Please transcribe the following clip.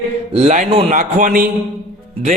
લાઈનો નાખવાની.